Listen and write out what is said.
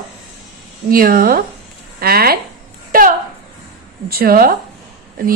Ñ and T. J.